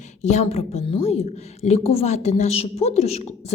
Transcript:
Я вам пропоную лікувати нашу подружку.